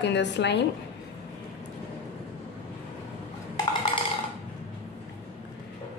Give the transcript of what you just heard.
இந்த ஸ்லைம்.